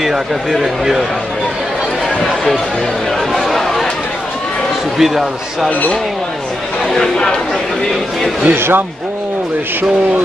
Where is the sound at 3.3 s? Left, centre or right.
Centre.